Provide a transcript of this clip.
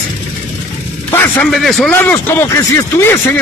Pasan venezolanos como que si estuviesen.